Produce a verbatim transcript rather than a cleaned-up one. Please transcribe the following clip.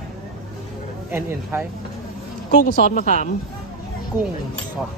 And in Thai? กุ้งซอสมะขาม กุ้งสด。